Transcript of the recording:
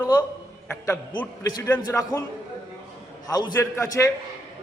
একটা good precedence রাখুন হাউসের কাছে।